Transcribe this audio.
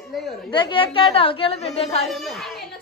देख, एक क्या डाल के बेटे खा रहे हैं।